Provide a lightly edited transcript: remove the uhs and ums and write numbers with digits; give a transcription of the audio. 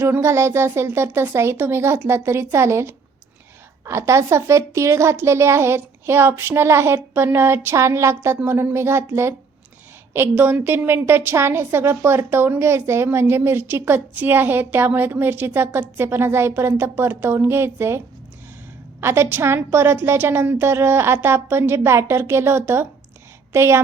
चिरून घालायचं असेल तर तसाही तुम्ही घातला तरी चालेल. आता सफेद तीळ घातलेले आहेत, हे ऑप्शनल आहेत पण छान लागतात म्हणून मी घातलेत. एक 2-3 मिनटं छान हे सगळं परतवून घ्यायचं आहे, म्हणजे मिरची कच्ची आहे त्यामुळे मिरचीचा कच्चेपणा जाईपर्यंत परतवून घ्यायचं आहे. आता छान परतल्याच्या नंतर आता आपण जे बॅटर केलं होतं ते या.